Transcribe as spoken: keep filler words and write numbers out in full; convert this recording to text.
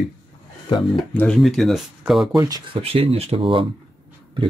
Там нажмите на колокольчик, сообщение, чтобы вам